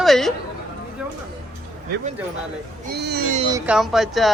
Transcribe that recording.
बाई, मी पण जेवण आलोय. ई कामपाच्या.